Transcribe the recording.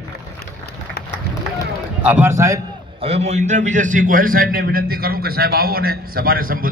આભાર સાહેબ. હવે હું ઇન્દ્ર વિજયસિંહ ગોહેલ સાહેબને વિનંતી કરું કે સાહેબ આવો અને સભાને સંબોધન.